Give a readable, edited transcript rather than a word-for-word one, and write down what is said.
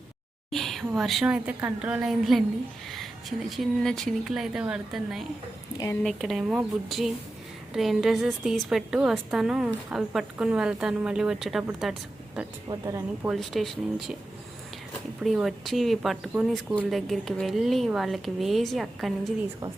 వర్షం అయితే కంట్రోల్ అయిందిలేండి, చిన్న చిన్న చినుకులు అయితే పడుతున్నాయి. అండ్ ఇక్కడేమో బుజ్జి రెయిన్ డ్రెస్సెస్ తీసి పెట్టు వస్తాను, అవి పట్టుకుని వెళ్తాను, మళ్ళీ వచ్చేటప్పుడు తడిసిపోతారని పోలీస్ స్టేషన్ నుంచి. ఇప్పుడు ఇవి వచ్చి ఇవి పట్టుకుని స్కూల్ దగ్గరికి వెళ్ళి వాళ్ళకి వేసి అక్కడి నుంచి తీసుకొస్తాను.